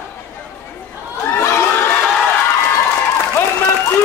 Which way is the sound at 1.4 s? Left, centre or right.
Left.